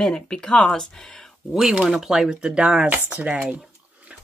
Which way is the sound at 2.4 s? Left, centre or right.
Centre.